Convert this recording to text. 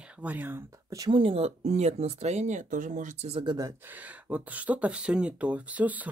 Вариант. Почему нет настроения, тоже можете загадать. Вот что-то все не то, все.